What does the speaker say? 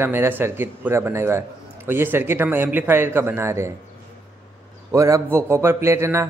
मेरा सर्किट पूरा बना हुआ है और ये सर्किट हम एम्पलीफायर का बना रहे हैं। और अब वो कॉपर प्लेट है ना,